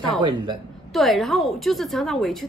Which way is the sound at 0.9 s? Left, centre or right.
Centre.